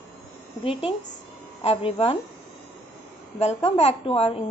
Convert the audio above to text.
Greetings everyone. Welcome back to our